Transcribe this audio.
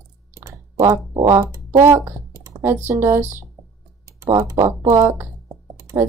Block, block, block, redstone dust, block, block, block,